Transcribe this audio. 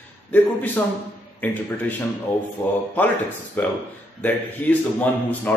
There could be some interpretation of politics as well, that he is the one who's not